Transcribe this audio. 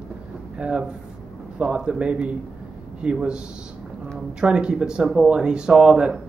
have thought that maybe he was trying to keep it simple, and he saw that